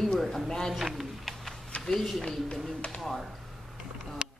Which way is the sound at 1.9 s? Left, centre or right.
Centre.